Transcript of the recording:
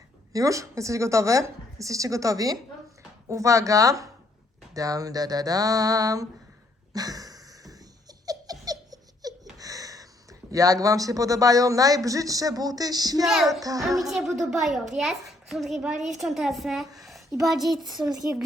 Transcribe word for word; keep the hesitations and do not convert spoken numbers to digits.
Już? Jesteś gotowy? Jesteście gotowi? Uwaga. Dam, da, da, dam. Jak wam się podobają najbrzydsze buty świata? Nie, a mi się podobają, wiesz? Są takie bardziej świąteczne i bardziej są takie.